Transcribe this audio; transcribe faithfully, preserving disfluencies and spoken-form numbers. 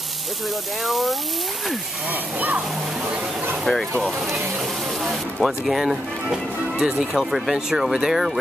This is go down. Very cool. Once again, Disney California Adventure over there.